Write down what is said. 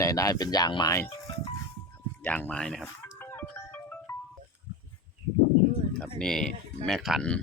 ไหนได้เป็นยางไม้ ยางไม้นะครับ ครับนี่แม่ขัน